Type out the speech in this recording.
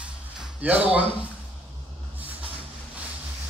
The other one.